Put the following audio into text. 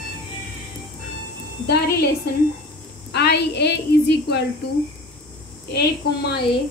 The relation IA is equal to A comma A.